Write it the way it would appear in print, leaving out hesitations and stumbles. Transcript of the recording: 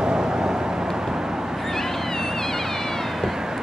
(no speech)